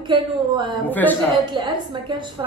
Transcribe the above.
كانوا مفاجآت العرس ما كانش.